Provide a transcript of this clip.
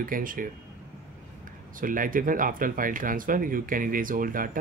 You can share. So like this, after file transfer you can erase all data.